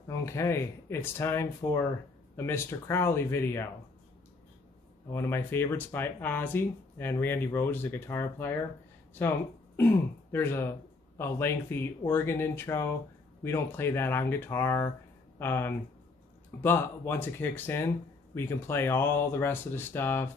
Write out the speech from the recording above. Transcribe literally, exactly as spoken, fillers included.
Okay, it's time for a Mister Crowley video. One of my favorites by Ozzy and Randy Rhoads, the guitar player. So there's a, a lengthy organ intro. We don't play that on guitar. Um, but once it kicks in, we can play all the rest of the stuff.